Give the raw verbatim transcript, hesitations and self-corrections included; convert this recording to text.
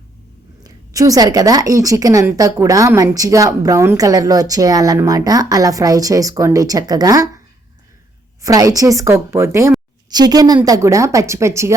చూసారు కదా, ఈ చికెన్ అంతా కూడా మంచిగా బ్రౌన్ కలర్లో వచ్చేయాలన్నమాట. అలా ఫ్రై చేసుకోండి చక్కగా. ఫ్రై చేసుకోకపోతే చికెన్ అంతా కూడా పచ్చి పచ్చిగా.